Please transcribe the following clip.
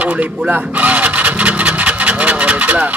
Kulay pula. Ayan, kulay pula.